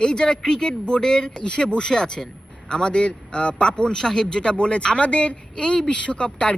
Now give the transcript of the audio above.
এই যারা ক্রিকেট বোর্ডের ইসে বসে আছেন, আমাদের পাপন সাহেব যেটা বলেছে, আমাদের এই বিশ্বকাপ।